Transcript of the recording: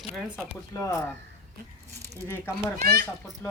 Friends అప్పట్లో ఇది కమ్మరి friends. అప్పట్లో.